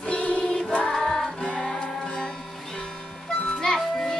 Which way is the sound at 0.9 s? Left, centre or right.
Centre.